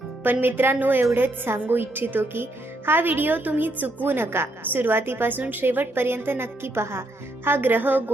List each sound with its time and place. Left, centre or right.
0.2 s speech: right
7.4 s speech: right